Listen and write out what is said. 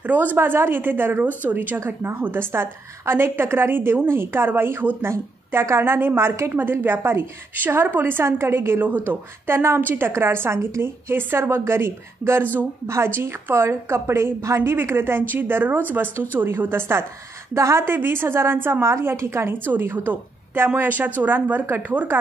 रोज बाजार येथे दररोज चोरीच्या घटना होत असतात. अनेक तक्रारी देऊनही कारवाई होत नाही. त्या कारणाने मार्केटमधील व्यापारी शहर पोलिसांकडे गेलो होतो. त्यांना आमची तक्रार सांगितली. हे सर्व गरीब गरजू भाजी, फळ, कपडे, भांडी विक्रेत्यांची दररोज वस्तू चोरी होत असतात. 10 ते 20 हजारांचा माल या ठिकाणी चोरी होतो. त्यामुळे अशा चोरांवर कठोर.